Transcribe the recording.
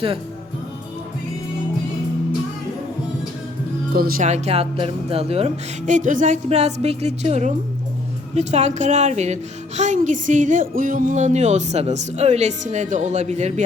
Konuşan kağıtlarımı da alıyorum. Evet, özellikle biraz bekletiyorum. Lütfen karar verin. Hangisiyle uyumlanıyorsanız, öylesine de olabilir. Bir